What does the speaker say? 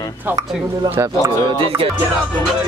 Top two. Top two. These guys. Get out the way.